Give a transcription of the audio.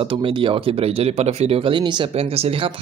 Satu Media. Oke bre, jadi pada video kali ini saya pengen kasih lihat.